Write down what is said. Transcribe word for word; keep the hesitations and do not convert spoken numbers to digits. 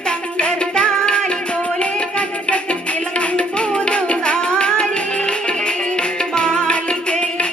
തങ്കത്താലി പോലെ കതിർക്കത്ത് തിളങ്ങും പുതുനാരി. മാളികയിൽ.